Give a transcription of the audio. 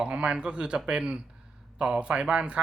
ของมันก็คือจะเป็น ต่อไฟบ้านเข้า